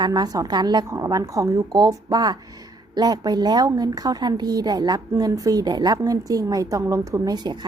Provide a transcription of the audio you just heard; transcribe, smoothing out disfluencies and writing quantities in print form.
การมาสอนการแลกของรางวัลของ YouGov ว่า แลกไปแล้วเงินเข้าทันทีได้รับเงินฟรีได้รับเงินจริง ไม่ต้องลงทุนไม่เสียค่า